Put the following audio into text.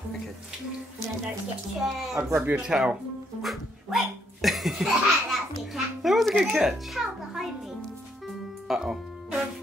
Okay. So don't get I'll grab you a towel. Wait! That's a good catch. That was a good catch. Towel behind me. Uh-oh.